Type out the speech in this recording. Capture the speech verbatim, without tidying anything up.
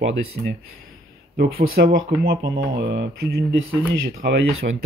Pouvoir dessiner. Donc faut savoir que moi, pendant euh, plus d'une décennie, j'ai travaillé sur une